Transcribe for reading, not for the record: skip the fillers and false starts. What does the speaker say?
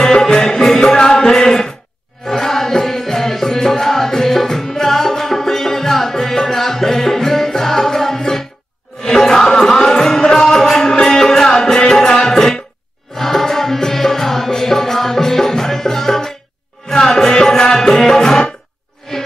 जय Shri Radhe. Vrindavan में राधे राधे, हाँ वृंदावन में राधे राधे, राधे राधे।